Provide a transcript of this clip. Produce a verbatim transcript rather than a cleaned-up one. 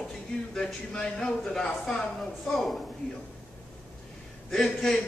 To you that you may know that I find no fault in him. Then came